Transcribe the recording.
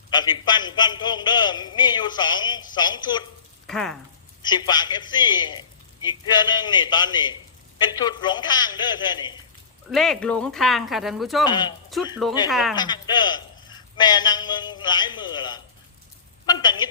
ก็สิฟันธงเด้อ มีอยู่สองชุด ค่ะ สิฝากเอฟซีอีกเทื่อนึงนี่ ตอนนี้ เป็นชุดหลงทางเด้อเทื่อนี่ เลขหลงทางค่ะท่านผู้ชม ชุดหลงทาง เด้อ แม่นั่งเบิ่งหลายมื้อล่ะ มันตังหงิด